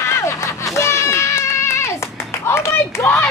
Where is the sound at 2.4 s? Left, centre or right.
Left.